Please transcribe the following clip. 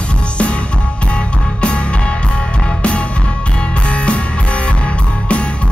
(no speech)